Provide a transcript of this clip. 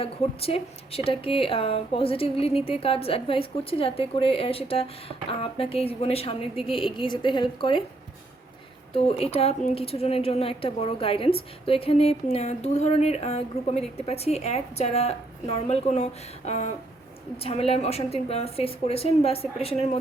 ঘটছে সেটাকে পজিটিভলি নিতে কার্ডস অ্যাডভাইস করছে, যাতে করে সেটা আপনাকে এই জীবনের সামনের দিকে এগিয়ে যেতে হেল্প করে। তো এটা কিছু জনের জন্য একটা বড় গাইডেন্স। তো এখানে দু ধরনের গ্রুপ আমি দেখতে পাচ্ছি। এক, যারা নর্মাল কোনো ঝামেলার অশান্তি ফেস করেছেন বা সেপারেশনের মধ্যে।